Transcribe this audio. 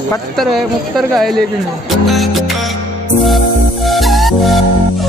पत्थर है, पत्थर का है लेकिन।